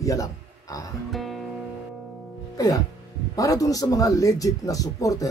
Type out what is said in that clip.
Lang. Kaya, para dun sa mga legit na supporter